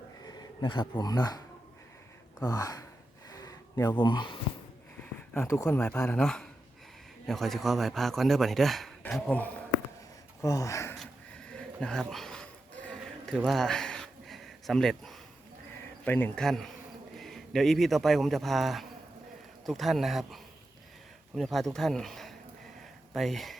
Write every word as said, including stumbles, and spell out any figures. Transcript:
นะครับผมเนาะ ก็ เดี๋ยวผม อ่ะทุกคนไหว้พระแล้วเนาะ เดี๋ยวคอยจะขอไหว้พระก่อนเด้อบัดนี้เด้อครับผม ก็ นะครับ ถือว่า สำเร็จ ไปหนึ่งขั้น เดี๋ยว อี พี ต่อไปผมจะพา ทุกท่านนะครับ ผมจะพาทุกท่าน ไป